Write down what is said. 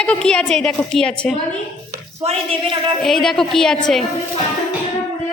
দেখো কি আছে, এই দেখো কি আছে, এই দেখো কি আছে।